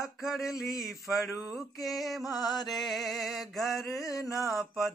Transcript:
खड़ली फड़ू के मारे घर ना।